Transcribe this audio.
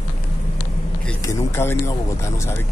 El que nunca ha venido a Bogotá no sabe.